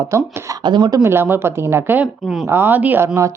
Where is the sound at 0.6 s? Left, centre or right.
Right.